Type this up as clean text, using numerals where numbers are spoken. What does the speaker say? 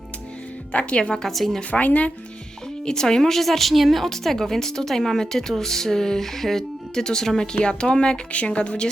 Takie wakacyjne, fajne. I co? I może zaczniemy od tego, więc tutaj mamy Tytus, Romek i Atomek, Księga.